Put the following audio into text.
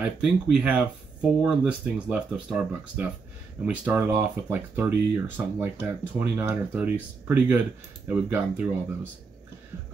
I think we have 4 listings left of Starbucks stuff, and we started off with like 30 or something like that, 29 or 30. Pretty good that we've gotten through all those.